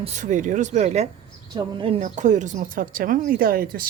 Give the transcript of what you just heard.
Su veriyoruz. Böyle camın önüne koyuyoruz, mutfak camını idare ediyoruz.